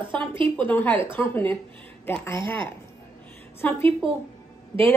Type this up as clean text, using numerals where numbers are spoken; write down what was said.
Some people don't have the confidence that I have. Some people, they